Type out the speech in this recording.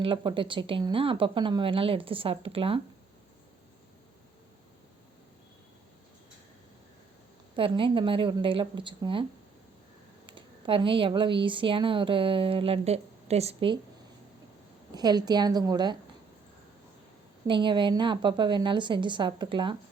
போட்டு வச்சுக்கிட்டிங்கன்னா அப்பப்போ நம்ம வேணாலும் எடுத்து சாப்பிட்டுக்கலாம். பாருங்கள், இந்த மாதிரி உருண்டைகளாக பிடிச்சிக்கோங்க. பாருங்கள், எவ்வளோ ஈஸியான ஒரு லட்டு ரெசிபி, ஹெல்த்தியானதும் கூட. நீங்கள் வேணால் அப்பப்போ வேணாலும் செஞ்சு சாப்பிட்டுக்கலாம்.